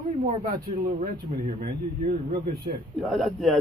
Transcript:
Tell me more about your little regimen here, man. You're in real good shape. Yeah.